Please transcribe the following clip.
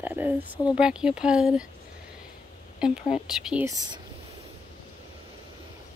That is a little brachiopod imprint piece.